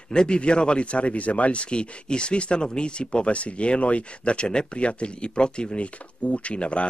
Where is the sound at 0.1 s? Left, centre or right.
Left.